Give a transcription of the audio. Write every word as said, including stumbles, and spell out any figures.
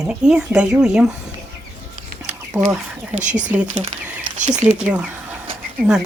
І даю їм по шість літрів. шість літрів на.